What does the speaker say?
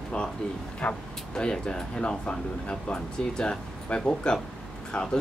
เพราะดี ครับ ก็อยากจะให้ลองฟังดูนะครับ ก่อนที่จะไปพบกับข่าวต้น